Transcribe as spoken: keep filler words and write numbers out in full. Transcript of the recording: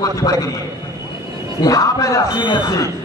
Goalkeeper के लिए। यहाँ पे अश्विन एफसी।